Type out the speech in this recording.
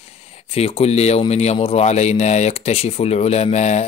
في كل يوم يمر علينا يكتشف العلماء.